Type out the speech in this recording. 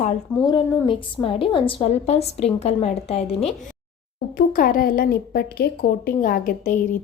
Salt ಮೂರನ್ನು mix ಮಾಡಿ ಒಂದು ಸ್ವಲ್ಪ ಸ್ಪ್ರಿಂಕಲ್ ಮಾಡ್ತಾ ಇದ್ದೀನಿ. ಉಪ್ಪು ಖಾರ ಎಲ್ಲ ನಿಪ್ಪಟ್ಟಿಗೆ ಕೋಟಿಂಗ್ ಆಗುತ್ತೆ ಈ ರೀತಿ.